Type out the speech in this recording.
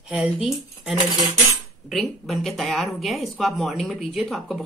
Healthy energetic drink बनके तैयार हो गया है। इसको आप मॉर्निंग में पीजिए तो आपको।